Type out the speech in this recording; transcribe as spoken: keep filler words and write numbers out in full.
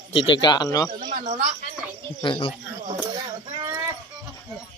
กิจการเนาะ เติมน้ำมันเอาละ อืม